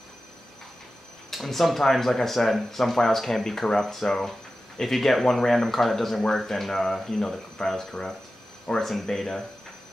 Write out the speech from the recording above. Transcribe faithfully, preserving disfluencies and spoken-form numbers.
And sometimes, like I said, some files can be corrupt, so if you get one random car that doesn't work, then uh, you know the file is corrupt, or it's in beta.